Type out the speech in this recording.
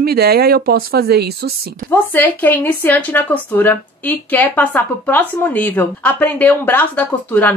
Ideia, eu posso fazer isso sim. Você que é iniciante na costura e quer passar pro próximo nível, aprender um braço da costura.